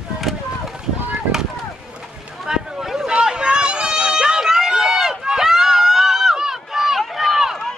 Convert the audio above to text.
Go, Riley! Go! Go! Go!